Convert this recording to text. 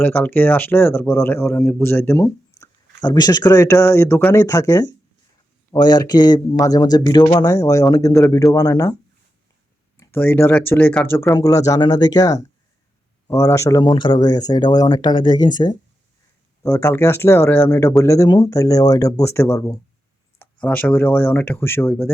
কালকে আসলে তারপর ওরে আমি বুঝাই দেবো। আর বিশেষ করে এটা এই দোকানেই থাকে, ওই আর কি মাঝে মাঝে ভিডিও বানায়, ওই অনেকদিন ধরে ভিডিও বানায় না। তো এটার অ্যাকচুয়ালি কার্যক্রমগুলো জানে না দেখা ওর আসলে মন খারাপ হয়ে গেছে। এটা ওই অনেক টাকা দিয়ে কিনছে। তো কালকে আসলে ওরে আমি এটা বললে দেবো, তাইলে ও এটা বুঝতে পারবো। আর আশা করি ওই অনেকটা খুশি হইবে।